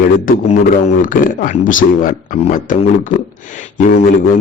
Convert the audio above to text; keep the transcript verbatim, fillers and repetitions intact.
எடுத்து கும்பிடுறவங்களுக்கு அன்பு செய்வார். மற்றவங்களுக்கு இவங்களுக்கு வந்து.